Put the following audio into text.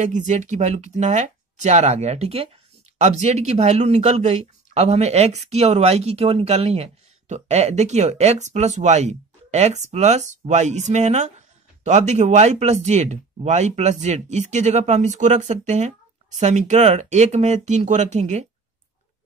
कि z की value कितना है, 4 आ गया, ठीक है। अब z की वैल्यू निकल गई, अब हमें x की और y की केवल निकालनी है। तो देखिए x plus y, x plus y इसमें है ना, तो अब देखिए y plus z, y plus z इसके जगह पर हम इसको रख सकते हैं। समीकरण 1 में 3 को रखेंगे।